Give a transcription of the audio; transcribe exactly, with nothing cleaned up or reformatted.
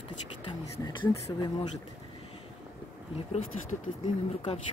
Там, не знаю, джинсовые, может, или просто что-то с длинным рукавчиком.